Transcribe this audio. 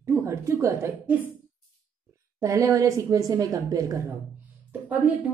2 हट चुका था, इस पहले वाले सीक्वेंस से मैं कंपेयर कर रहा हूँ। तो अब ये 2।